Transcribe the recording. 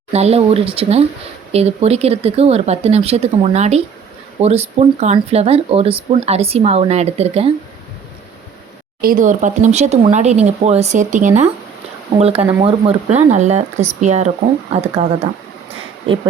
நல்லா ஊறிடுச்சுங்க. இது பொரிக்கிறதுக்கு ஒரு 10 நிமிஷத்துக்கு முன்னாடி ஒரு ஸ்பூன் கார்ன்ஃப்ளவர், ஒரு ஸ்பூன் அரிசி மாவு நான் எடுத்திருக்கேன். இது ஒரு 10 நிமிஷத்துக்கு முன்னாடி நீங்கள் சேர்த்திங்கன்னா உங்களுக்கு அந்த மொறு மொறுப்புலாம் நல்லா கிறிஸ்பியாக இருக்கும். அதுக்காக தான். இப்போ.